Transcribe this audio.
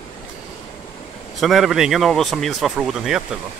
Sen är det väl ingen av oss som minns vad floden heter, va?